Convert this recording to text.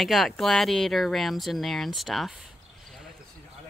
I got gladiator rams in there and stuff.